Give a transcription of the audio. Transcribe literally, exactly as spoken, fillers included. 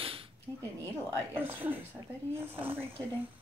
He didn't eat a lot yesterday, so I bet he is hungry today.